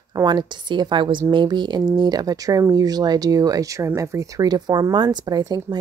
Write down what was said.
I wanted to see if I was maybe in need of a trim. Usually I do a trim every 3 to 4 months, but I think my